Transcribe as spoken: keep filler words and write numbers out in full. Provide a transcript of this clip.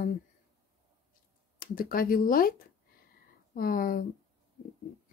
Decovil Light.